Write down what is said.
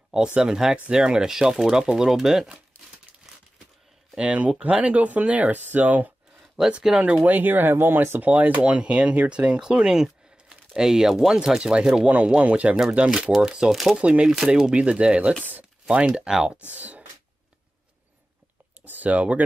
All 7 packs there. I'm going to shuffle it up a little bit. And we'll kind of go from there. So let's get underway here. I have all my supplies on hand here today, including a one-touch if I hit a 101, which I've never done before. So hopefully maybe today will be the day. Let's find out. So we're going